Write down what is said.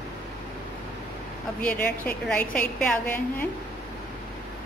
अब ये right side पे आ गए हैं।